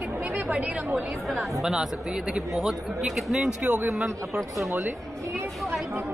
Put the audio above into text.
कितनी भी बड़ी रंगोलीज बना सकते हैं। ये देखिए बहुत, ये कितने इंच की होगी मैम अप्रोक्स रंगोली? ये तो I think.